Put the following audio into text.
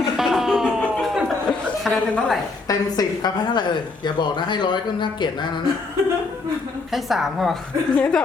คะแนนเต็มเท่าไหร่ เต็ม10ครับให้เท่าไหร่เอ่ยอย่าบอกนะให้100ก็น่าเกลียดนะนั้นนะ ให้3พอ